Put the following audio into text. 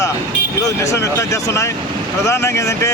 ఈరోజు నిరసన వ్యక్తం చేస్తున్నాయి. ప్రధానంగా ఏంటంటే